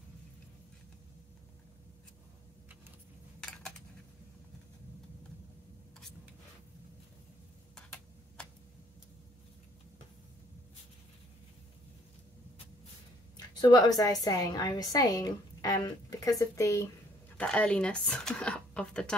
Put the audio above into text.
So what was I saying? I was saying because of the earliness of the